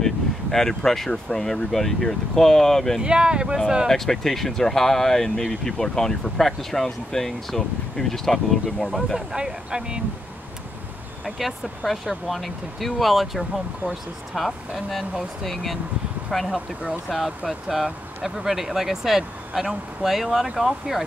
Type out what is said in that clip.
Added pressure from everybody here at the club, and yeah, it was expectations are high, and maybe people are calling you for practice rounds and things. So maybe just talk a little bit more about that. I mean, I guess the pressure of wanting to do well at your home course is tough, and then hosting and trying to help the girls out. But everybody, like I said, I don't play a lot of golf here. I